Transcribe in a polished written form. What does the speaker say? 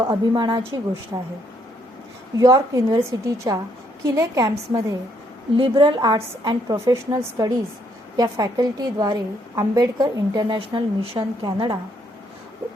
अभिमानाची गोष्ट आहे. यॉर्क युनिव्हर्सिटीच्या किले कॅम्पसमध्ये Liberal Arts and Professional Studies या फॅकल्टीद्वारे आंबेडकर इंटरनॅशनल मिशन कॅनडा.